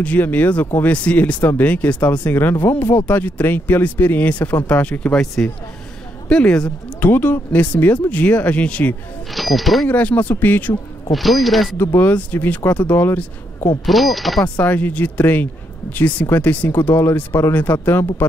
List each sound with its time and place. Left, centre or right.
0.0 s speech: centre
2.3 s speech: left
7.1 s speech: left
9.3 s speech: centre
9.8 s speech: centre
11.1 s speech: centre
11.7 s speech: left
13.8 s speech: centre
14.4 s speech: left